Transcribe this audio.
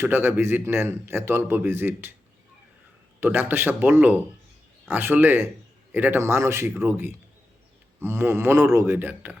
টাকা ভিজিট নেন, এত অল্প ভিজিট। তো ডাক্তার সাহেব বলল, আসলে এটা একটা মানসিক রোগী, মনোরোগ এটা একটা।